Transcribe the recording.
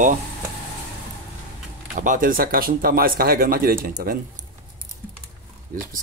Ó. A bateria dessa caixa não tá mais carregando mais direito, gente, tá vendo? Isso.